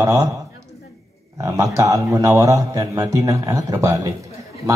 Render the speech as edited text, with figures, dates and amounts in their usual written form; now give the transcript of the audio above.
Makkah Al-Munawwarah dan Madinah, terbalik.